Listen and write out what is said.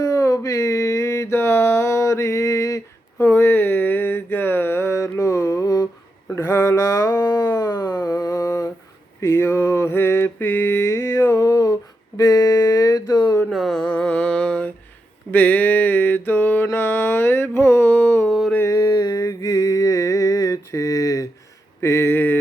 বিদারি হয়ে গেল ঢালা। প্রিয় হে প্রিয় বেদনায় বেদনায় ভরে গিয়েছে।